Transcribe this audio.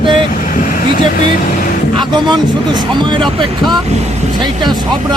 বিজেপির আগমন শুধু সময়ের অপেক্ষা, সেইটা সব।